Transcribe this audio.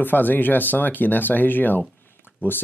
Fazer injeção aqui nessa região. Você